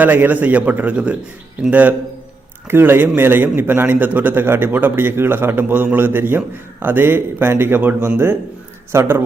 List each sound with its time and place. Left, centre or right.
0.0 s a man's voice: right
2.6 s a man's voice: right